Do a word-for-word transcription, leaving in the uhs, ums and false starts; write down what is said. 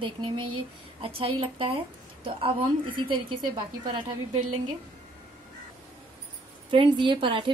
देखने में ये अच्छा ही लगता है। तो अब हम इसी तरीके से बाकी पराठा भी बेल लेंगे। फ्रेंड्स, ये पराठे।